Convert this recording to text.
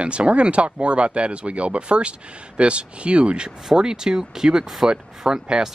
And we're going to talk more about that as we go. But first, this huge 42 cubic foot front pass.